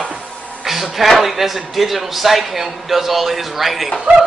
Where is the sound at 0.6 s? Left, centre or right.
Centre.